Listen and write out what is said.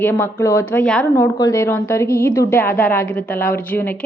ಮಕ್ಕಳು ಅಥವಾ ಯಾರು ನೋಡ್ಕೊಳ್ದೇ ಇರುವಂಥವ್ರಿಗೆ ಈ ದುಡ್ಡೇ ಆಧಾರ ಆಗಿರುತ್ತಲ್ಲ ಅವ್ರ ಜೀವನಕ್ಕೆ.